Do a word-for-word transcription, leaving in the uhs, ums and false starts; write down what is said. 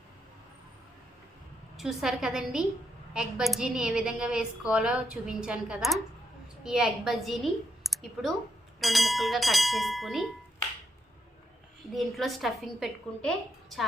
చూసారు కదండి, ఎగ్ బజ్జీని ఏ విధంగా వేసుకోవాలో చూపించాను కదా. ఈ ఎగ్ బజ్జీని ఇప్పుడు రెండు ముక్కలుగా కట్ చేసుకుని దీంట్లో స్టఫింగ్ పెట్టుకుంటే చాలా.